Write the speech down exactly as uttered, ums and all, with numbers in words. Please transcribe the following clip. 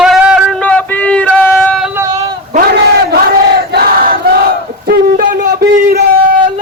দয়ার নবীর আলো ঘরে ঘরে জালো। জিন্দা নবীর।